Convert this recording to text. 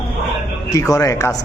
কি করে কাজ?